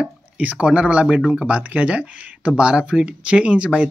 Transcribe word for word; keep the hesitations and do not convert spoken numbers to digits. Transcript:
इस कॉर्नर वाला बेडरूम का बात किया जाए तो बारह फीट छः इंच बाई।